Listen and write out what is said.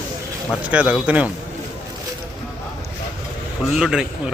మర్చికాయ తగులుతూనే ఉంది. Full dry.